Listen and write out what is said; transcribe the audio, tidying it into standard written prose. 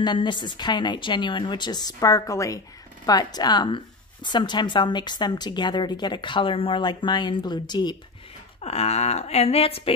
And then this is Kyanite Genuine, which is sparkly, but sometimes I'll mix them together to get a color more like Mayan Blue Deep. And that's